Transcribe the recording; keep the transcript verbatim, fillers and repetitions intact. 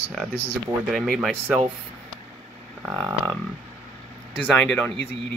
Uh, this is a board that I made myself. Um, designed it on Easy E D.